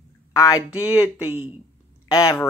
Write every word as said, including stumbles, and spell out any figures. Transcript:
I did the average.